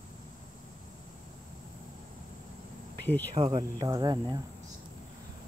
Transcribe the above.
ဖံဆီကလီၤရၣ်န့ၣ်။